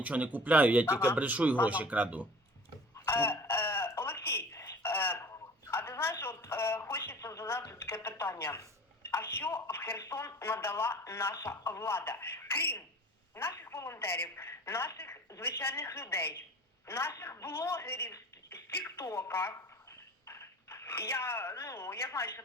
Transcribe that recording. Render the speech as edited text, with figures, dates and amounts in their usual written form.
Нічого не купляю, я тільки брешу і гроші краду. Олексій, а ти знаєш, от хочеться задати таке питання. А що в Херсон надала наша влада? Крім наших волонтерів, наших звичайних людей, наших блогерів з Тіктока. Ну, я знаю, що